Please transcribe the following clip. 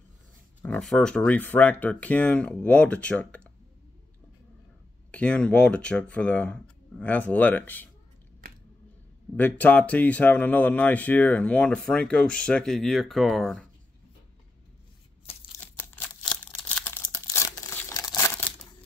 And our first refractor, Ken Waldichuk. Ken Waldichuk for the Athletics. Big Tatis having another nice year, and Wander Franco, second year card.